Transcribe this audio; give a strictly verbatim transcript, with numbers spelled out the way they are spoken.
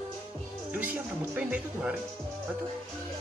Lucy yang rambut pendek itu tuh hari. Atau?